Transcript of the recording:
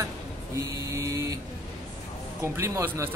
Y cumplimos nuestro